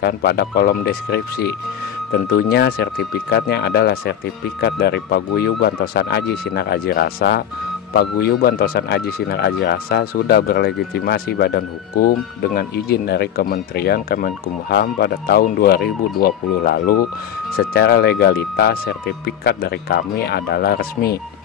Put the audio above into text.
Pada kolom deskripsi. Tentunya sertifikatnya adalah sertifikat dari Paguyuban Tosan Aji Sinar Aji Rasa. Paguyuban Tosan Aji Sinar Aji Rasa sudah berlegitimasi badan hukum dengan izin dari Kementerian Kemenkumham pada tahun 2020 lalu. Secara legalitas sertifikat dari kami adalah resmi.